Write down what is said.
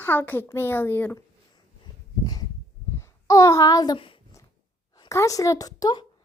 Halk ekmeği alıyorum. Oha, aldım. Kaç lira tuttu?